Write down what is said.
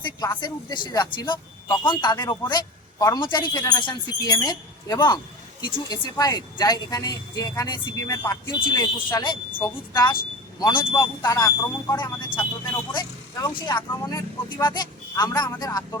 ক্লাসের উদ্দেশ্যে যাচ্ছিল, তখন তাদের ওপরে কর্মচারী ফেডারেশন সিপিএম এর এবং কিছু এসএফআই এর, যা এখানে সিপিএম এর প্রার্থীও ছিল 21 সালে, সবুজ দাস, মনোজবাবু, তারা আক্রমণ করে আমাদের ছাত্রদের ওপরে এবং সেই আক্রমণের প্রতিবাদে আমরা আমাদের।